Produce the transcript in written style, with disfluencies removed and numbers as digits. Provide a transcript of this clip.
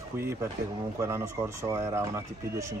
Qui perché comunque l'anno scorso era una ATP 250.